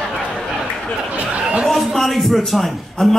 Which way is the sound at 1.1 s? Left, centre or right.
Right.